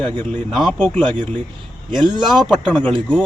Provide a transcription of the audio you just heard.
ಆಗಿರಲಿ, ನಾಪೋಕ್ಲಾಗಿರಲಿ, ಎಲ್ಲ ಪಟ್ಟಣಗಳಿಗೂ.